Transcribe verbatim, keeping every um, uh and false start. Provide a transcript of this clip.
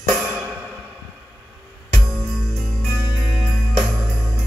(no speech)